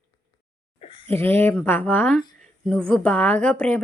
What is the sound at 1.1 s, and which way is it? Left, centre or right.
Speech, centre.